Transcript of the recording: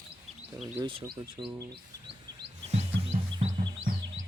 તમે જોઈ શકો છો.